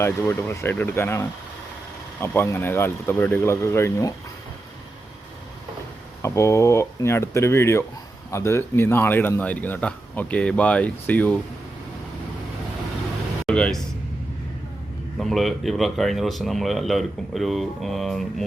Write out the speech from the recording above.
തിങ്കളാഴ്ച പോയിട്ട് ഫ്രഷായിട്ട് എടുക്കാനാണ്. അപ്പോൾ അങ്ങനെ കാലത്തെ പരിപാടികളൊക്കെ കഴിഞ്ഞു. അപ്പോൾ ഇനി അടുത്തൊരു വീഡിയോ അത് ഇനി നാളെ ഇടുന്നതായിരിക്കും കേട്ടോ. Okay, bye, see you guys. നമ്മൾ ഇവിടെ കഴിഞ്ഞ പ്രാവശ്യം നമ്മൾ എല്ലാവർക്കും ഒരു